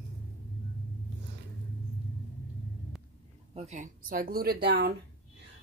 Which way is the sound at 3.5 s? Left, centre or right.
Right.